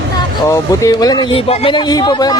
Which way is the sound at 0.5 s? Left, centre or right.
Centre.